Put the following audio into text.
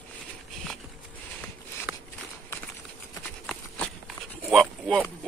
Wow, wow.